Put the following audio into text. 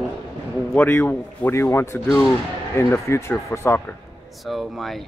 What do you want to do in the future for soccer? So my